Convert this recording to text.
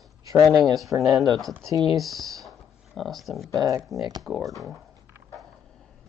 Trending is Fernando Tatis, Austin Beck, Nick Gordon.